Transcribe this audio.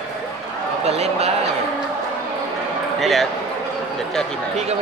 เอาไปเล่นบ้าง เนี่ยเดี๋ยวเจอทีมไหน พี่ก็